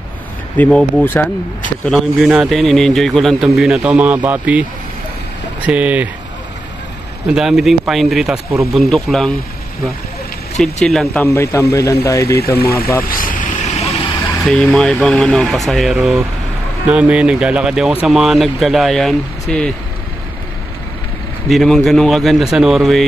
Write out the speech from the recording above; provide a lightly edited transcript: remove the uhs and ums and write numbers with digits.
Di maubusan. Kasi ito lang yung view natin. Ini-enjoy ko lang tong view na to, mga papi. Kasi madami ding pine tree, tas puro bundok lang. Diba? Chill-chill lang, tambay-tambay lang tayo dito, mga paps. Kasi yung mga ibang pasahero namin, naglalakad ako sa mga nagkalayan kasi di naman ganun kaganda sa Norway.